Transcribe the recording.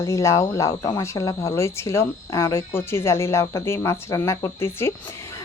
লাউটা মাশাআল্লাহ ভালোই ছিল। আর ওই কচি জালি লাউটা দিয়ে মাছ রান্না করতেছি।